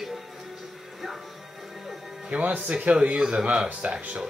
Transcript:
He wants to kill you the most, actually.